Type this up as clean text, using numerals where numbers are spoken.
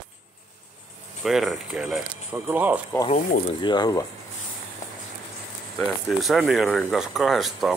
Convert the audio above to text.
Perkele. Se on kyllä hauska ohjelma muutenkin ja hyvä. Tehtiin seniorin kanssa kahdestaan.